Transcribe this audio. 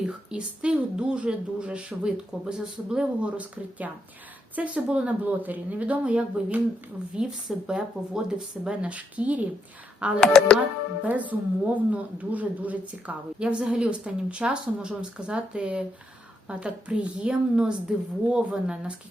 І стиг дуже-дуже швидко, без особливого розкриття. Це все було на блотері. Невідомо, як би він вів себе, поводив себе на шкірі, але аромат безумовно дуже-дуже цікавий. Я взагалі останнім часом, можу вам сказати, так приємно здивована, наскільки